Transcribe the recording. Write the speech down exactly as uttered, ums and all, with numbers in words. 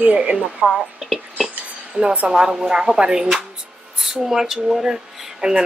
Here in the pot. I know it's a lot of water. I hope I didn't use too much water. And then